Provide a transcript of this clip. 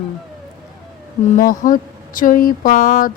মহচ্চৈপাদ।